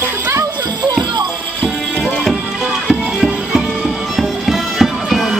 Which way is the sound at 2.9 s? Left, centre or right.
Centre.